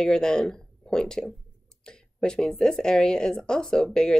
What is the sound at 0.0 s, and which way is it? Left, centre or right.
Speech, centre.